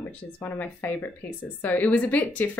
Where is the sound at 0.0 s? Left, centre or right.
Left.